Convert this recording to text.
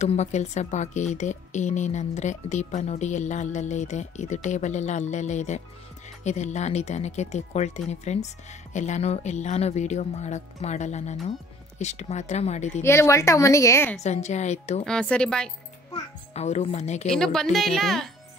ತುಂಬ ಕೆಲಸ ಬಾಕಿ ಇದೆ. ಏನೇನಂದರೆ ದೀಪ ನೋಡಿ ಎಲ್ಲ ಅಲ್ಲಲ್ಲೇ ಇದೆ, ಇದು ಟೇಬಲ್ ಎಲ್ಲ ಅಲ್ಲಲ್ಲೇ ಇದೆ. ಇದೆಲ್ಲ ನಿಧಾನಕ್ಕೆ ತೆಕ್ಕೊಳ್ತೀನಿ ಫ್ರೆಂಡ್ಸ್. ಎಲ್ಲಾನು ವೀಡಿಯೋ ಮಾಡಲ್ಲ ನಾನು, ಇಷ್ಟು ಮಾತ್ರ ಮಾಡಿದ್ದೀನಿ. ಎಲ್ಲಿ ಹೊಲ್ಟಾವ್ ಮನೆಗೆ? ಸಂಜೆ ಆಯಿತು. ಸರಿ ಬಾಯ್. ಅವರು ಮನೆಗೆ ಇನ್ನು ಬಂದೇ ಇಲ್ಲ.